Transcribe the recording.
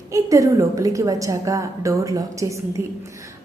ఇద్దరూ లోపలికి వచ్చాక డోర్ లాక్ చేసింది.